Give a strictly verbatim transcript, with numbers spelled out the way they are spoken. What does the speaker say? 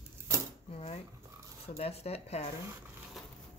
All right, so that's that pattern.